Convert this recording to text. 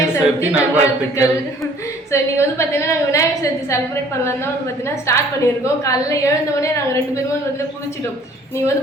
சதுர்த்தி நல்வாழ்த்துக்கள். ஸோ நீங்கள் வந்து பார்த்தீங்கன்னா நாங்கள் விநாயகர் சதுர்த்தி செலிப்ரேட் பண்ணலாம் தான் வந்து பார்த்தீங்கன்னா ஸ்டார்ட் பண்ணியிருக்கோம். காலையில் எழுந்த உடனே நாங்கள் ரெண்டு பேருமே வந்து பார்த்தீங்கன்னா குளிச்சிட்டோம். நீங்கள் வந்து.